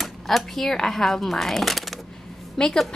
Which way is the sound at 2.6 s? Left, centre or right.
Centre.